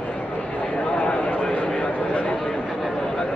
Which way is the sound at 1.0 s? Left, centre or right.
Left.